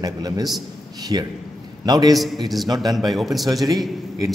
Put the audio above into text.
Retinaculum is here. Nowadays, it is not done by open surgery. In